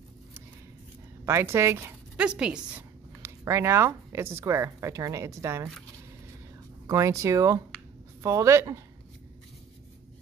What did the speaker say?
If I take this piece, right now it's a square. If I turn it, it's a diamond. I'm going to fold it.